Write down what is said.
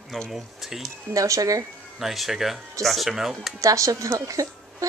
Normal tea. No sugar? No sugar. Just dash of milk. Dash of milk.